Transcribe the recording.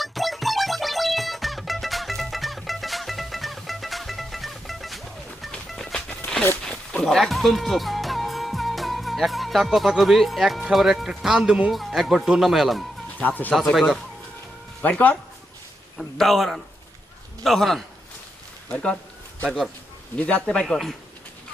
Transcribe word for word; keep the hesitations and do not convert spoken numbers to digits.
একদম চুপ। একটা কথা কবি, এক খাবার একটা টান দিমু, একবার টোন নামাই এলাম। যাচ্ছে সব বাইর কর। বাইর কর। দাও হারান, দাও হারান। বাইর কর। বাইর কর। নিজে হাতে বাইর কর।